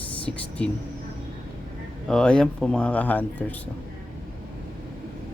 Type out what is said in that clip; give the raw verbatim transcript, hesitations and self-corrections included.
sixteen. Oh, ayan po mga ka-hunters. Oh.